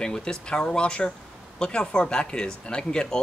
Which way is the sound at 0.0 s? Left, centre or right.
Centre.